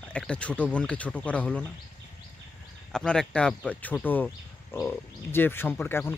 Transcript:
একটা ছোট বোনকে ছোট করা হলো না? আপনার একটা ছোট যে সম্পর্কে এখন।